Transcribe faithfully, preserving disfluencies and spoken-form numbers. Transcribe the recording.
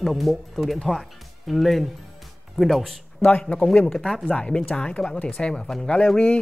Đồng bộ từ điện thoại lên Windows. Đây, nó có nguyên một cái tab giải bên trái, các bạn có thể xem ở phần gallery.